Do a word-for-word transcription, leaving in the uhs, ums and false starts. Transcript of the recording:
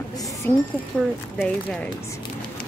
cinco por dez reais.